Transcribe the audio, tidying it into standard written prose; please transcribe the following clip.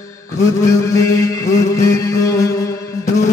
खुद में खुद को।